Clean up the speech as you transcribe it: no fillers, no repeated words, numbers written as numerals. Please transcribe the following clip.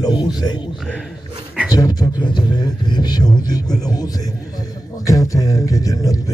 लहू से, जब तक न जले दीप शहीदों के लहू से, कहते हैं कि जन्नत में।